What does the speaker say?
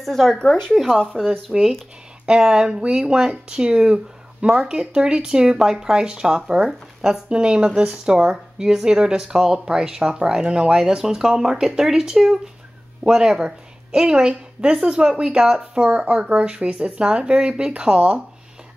This is our grocery haul for this week, and we went to Market 32 by Price Chopper. That's the name of this store. Usually they're just called Price Chopper. I don't know why this one's called Market 32. Whatever. Anyway, this is what we got for our groceries. It's not a very big haul.